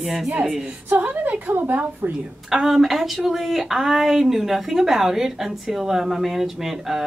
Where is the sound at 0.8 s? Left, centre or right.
Right.